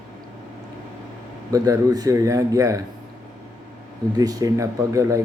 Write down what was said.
બધા ઋષિઓ ત્યાં ગયા, યુધિષ્ઠિરના પગે લાગ્યા.